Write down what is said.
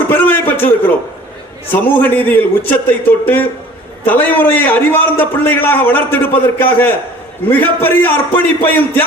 பெருமையை பெற்றிருக்கிறோம். சமூக நீதியில் உச்சத்தை தொட்டு தலைமுறையை அறிவார்ந்த பிள்ளைகளாக வளர்த்தெடுப்பதற்காக மிகப்பெரிய அர்ப்பணிப்பையும்.